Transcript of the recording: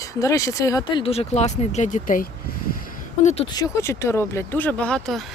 До речі, цей готель дуже класний для дітей. Вони тут що хочуть, то роблять. Дуже багато.